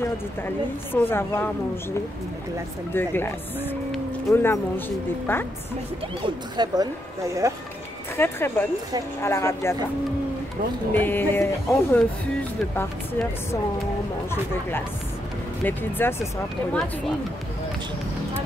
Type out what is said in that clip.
D'Italie sans avoir mangé de glace. On a mangé des pâtes. Très bonnes d'ailleurs. Très très bonnes, à l'arrabbiata. Mais on refuse de partir sans manger de glace. Les pizzas, ce sera pour une autre fois.